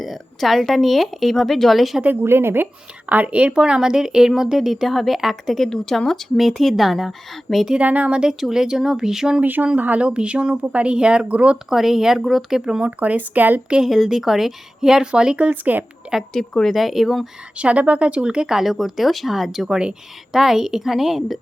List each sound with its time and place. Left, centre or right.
0.0 s a woman's voice: centre
2.2 s a woman's voice: right
3.1 s speech: right
3.5 s a woman's voice: centre
7.8 s speech: right
8.3 s speech: centre
9.4 s speech: right
11.7 s speech: centre
13.0 s speech: right
13.8 s speech: centre
15.4 s speech: right
16.3 s speech: centre
16.7 s a woman's voice: centre
17.6 s a woman's voice: right; by 21.3 s centre